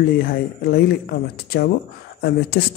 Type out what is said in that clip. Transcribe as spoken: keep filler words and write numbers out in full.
Leeyahay layli ama tijaabo ama test.